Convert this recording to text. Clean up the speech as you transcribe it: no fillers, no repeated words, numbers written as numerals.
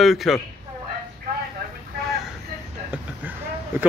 Look